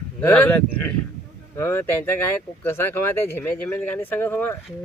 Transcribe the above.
हं, त्यांचा काय कसा खवा ते झिमे झिमे गाणी सांगत हवा.